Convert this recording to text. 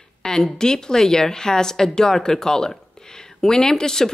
and deep layer has a darker color. We named the